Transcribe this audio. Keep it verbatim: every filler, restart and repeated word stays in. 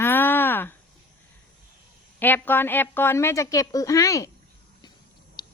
อ่า แอบก่อนแอบก่อนแม่จะเก็บอึให้